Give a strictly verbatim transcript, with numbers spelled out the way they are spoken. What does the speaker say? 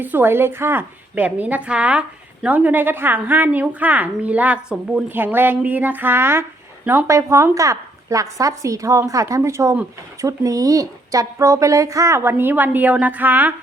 สวยๆเลยค่ะ แบบนี้นะคะ น้องอยู่ในกระถาง ห้า นิ้วค่ะ มีรากสมบูรณ์แข็งแรงดีนะคะ น้องไปพร้อมกับหลักทรัพย์สีทองค่ะท่านผู้ชม ชุดนี้จัดโปรไปเลยค่ะ วันนี้วันเดียวนะคะ